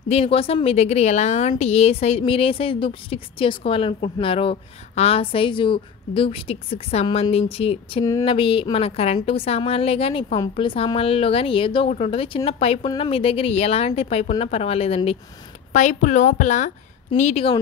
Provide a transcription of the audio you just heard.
దీనికోసం మీ దగ్గర ఎలాంటి ఏ సైజ్, మీరు ఏ సైజు ధూప్ స్టిక్స్ చేసుకోవాలనుకుంటున్నారో ఆ సైజు ధూప్ స్టిక్స్కి సంబంధించి చిన్నవి మన కరెంటు సామాన్లే కానీ పంపుల సామాన్లలో కానీ ఏదో ఒకటి ఉంటుంది. చిన్న పైపు ఉన్నా మీ దగ్గర ఎలాంటి పైపు ఉన్నా పర్వాలేదండి. పైపు లోపల నీట్గా.